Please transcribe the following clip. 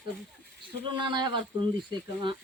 তো ছোট নানা আবার ফোন দিছে।